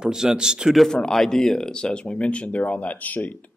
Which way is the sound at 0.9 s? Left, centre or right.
Centre.